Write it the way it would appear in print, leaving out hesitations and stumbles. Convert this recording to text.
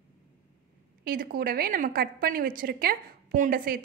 இது கூடவே நம்ம கட் பண்ணி வச்சுருக்க பூண்டை சேர்த்து.